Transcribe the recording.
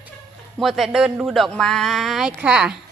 มัวแต่เดินดูดอกไม้ค่ะ